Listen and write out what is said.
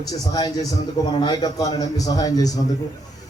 వచ్చి సహాయం చేసినందుకు, మన నాయకత్వాన్ని నమ్మి సహాయం చేసినందుకు.